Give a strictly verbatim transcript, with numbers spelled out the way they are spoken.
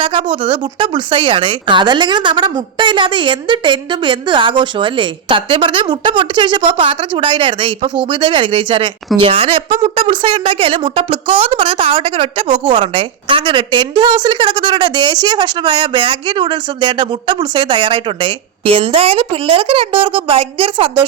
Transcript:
ഉണ്ടാക്കാൻ പോകുന്നത് മുട്ട ബുൾസൈ ആണ്. അതല്ലെങ്കിൽ നമ്മുടെ മുട്ടയില്ലാതെ എന്ത് ടെന്റും എന്ത് ആഘോഷവും അല്ലേ? സത്യം പറഞ്ഞാൽ മുട്ട പൊട്ടിച്ചൊഴിച്ചപ്പോ പാത്രം ചൂടായില്ലായിരുന്നേ. ഇപ്പൊ ഭൂമിദേവി അനുഗ്രഹിച്ചാനെ. ഞാൻ എപ്പോ മുട്ട ബുൾസൈ ഉണ്ടാക്കിയാലും മുട്ട പ്ലിക്കോന്ന് പറഞ്ഞ താഴോട്ടേക്ക് ഒറ്റ പോക്ക് പോറണ്ടേ. അങ്ങനെ ടെന്റ് ഹൗസിൽ കിടക്കുന്നവരുടെ ദേശീയ ഭക്ഷണമായ മാഗി നൂഡിൽസും ദേണ്ട മുട്ട ബുൾസൈ തയ്യാറായിട്ടുണ്ടേ. എന്തായാലും പിള്ളേർക്ക് രണ്ടുപേർക്കും ഭയങ്കര സന്തോഷം.